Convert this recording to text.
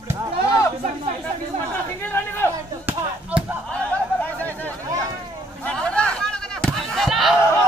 Single running.